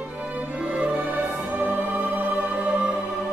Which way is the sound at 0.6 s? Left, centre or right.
Centre.